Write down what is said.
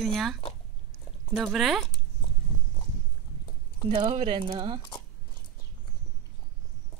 Junia? Dobre? Dobre, no.